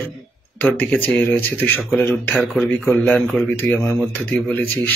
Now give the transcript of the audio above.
তোর দিকে চেয়ে রয়েছে, তুই সকলের উদ্ধার করবি, কল্যাণ করবি, তুই আমার মধ্য দিয়ে বলেছিস।